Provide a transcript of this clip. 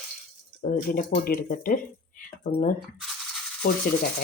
ഇതിന്റെ പൊടി എടുത്തിട്ട് ഒന്ന് പൊടിച്ചെടുക്കട്ടെ.